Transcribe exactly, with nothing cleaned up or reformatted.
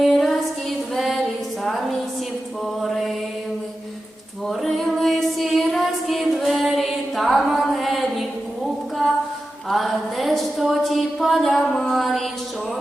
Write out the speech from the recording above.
Райські двері самі сі втворили. Втворили сі райські двері, там ангелів купка, а де ж то ті палямарі, що